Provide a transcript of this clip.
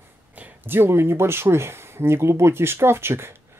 Делаю небольшой неглубокий шкафчик.